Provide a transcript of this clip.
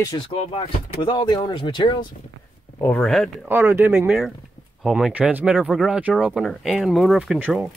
Spacious glove box with all the owner's materials. Overhead auto dimming mirror, HomeLink transmitter for garage door opener, and moonroof control.